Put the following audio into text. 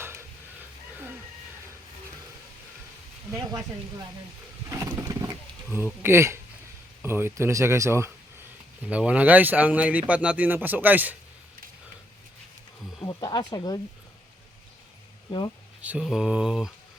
Hindi ako sa lingkuranan. Okay. Oh, ito na siya, guys, oh. Dalawa na, guys, ang nailipat natin ng paso, guys. Mutaas sa good. No? So,